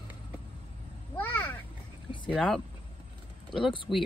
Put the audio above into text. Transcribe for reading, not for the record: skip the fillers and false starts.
See that? It looks weird.